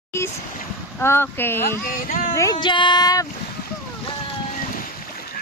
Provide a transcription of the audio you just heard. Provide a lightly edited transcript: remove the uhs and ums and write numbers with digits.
Okay. Okay, done. Great job.